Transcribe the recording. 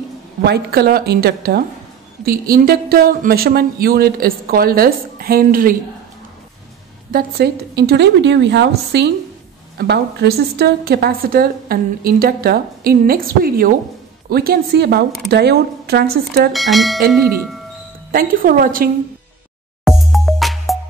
White color inductor. The inductor measurement unit is called as Henry. That's it. In today's video we have seen about resistor, capacitor and inductor. In next video we can see about diode, transistor and LED. Thank you for watching.